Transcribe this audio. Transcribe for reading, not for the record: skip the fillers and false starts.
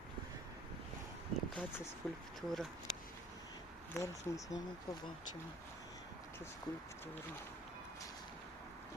Яка це скульптура? Зараз ми з вами побачимо цю скульптуру.